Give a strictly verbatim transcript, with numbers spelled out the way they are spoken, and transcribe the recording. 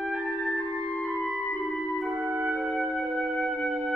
(no speech)